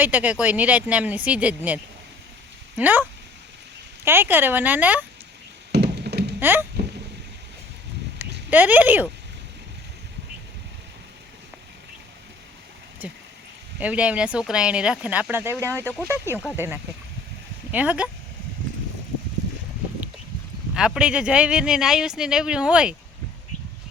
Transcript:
તો કે કોઈ નિરાત નામની સીજ જ નથી. નો કાંઈ કરે નાના? હે, ડરી રહ્યું. જો, એવડા એવડા છોકરા એને રાખે ને આપણા તો એવડા હોય તો કુટા ક્યું કાઢે નાખે. એ હગા, આપણી જો જયવીરની ને આયુષની ને એવડું હોય.